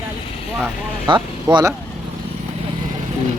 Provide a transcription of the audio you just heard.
हां हां, పోవాలా?